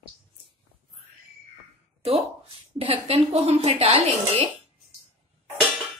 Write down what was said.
तो ढक्कन को हम हटा लेंगे।